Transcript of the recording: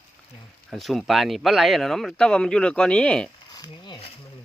คันซุ่มปลานี่ปลาไหลแหล้วเนาะแต่ว่ามันอยู่เลือกก่อนนี้ นี่มัน